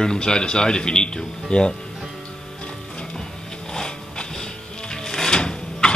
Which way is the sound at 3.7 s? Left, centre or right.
Centre.